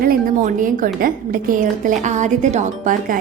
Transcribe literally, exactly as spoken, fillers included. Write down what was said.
ഞങ്ങൾ ഇന്ന് മോണ്ടിയം കൊണ്ട് നമ്മുടെ കേരളത്തിലെ ആദ്യത്തെ ഡോഗ് പാർക്കായ.